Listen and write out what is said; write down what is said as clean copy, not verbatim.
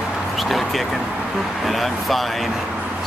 I'm still kicking, and I'm fine.